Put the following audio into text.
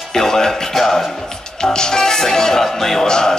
Ele é precário, sem contrato nem horário.